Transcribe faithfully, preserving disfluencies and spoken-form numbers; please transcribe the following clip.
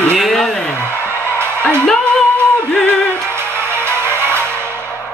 I love it. Yeah. I love it.